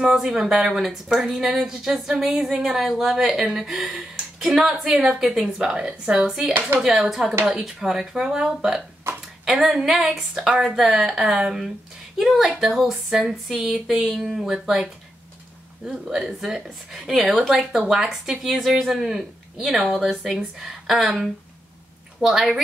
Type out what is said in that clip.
Smells even better when it's burning, and it's just amazing, and I love it, and cannot say enough good things about it. So see, I told you I would talk about each product for a while, but and then next are the you know, like the whole Scentsy thing with like, ooh, what is this? Anyway, with like the wax diffusers and you know, all those things. Well, I